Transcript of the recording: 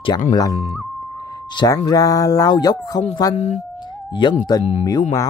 Chẳng lành. Sáng ra lao dốc không phanh, dân tình miếu máu.